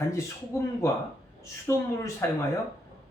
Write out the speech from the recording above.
단지 소금과 수돗물을 사용하여